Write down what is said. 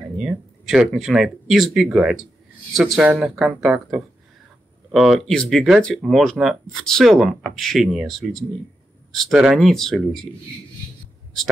Человек начинает избегать социальных контактов. Избегать можно в целом общения с людьми, сторониться людей.